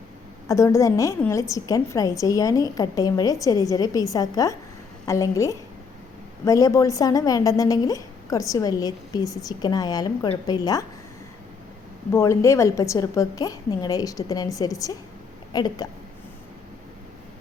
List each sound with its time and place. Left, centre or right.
0.4 s a woman's voice: centre
12.1 s a woman's voice: centre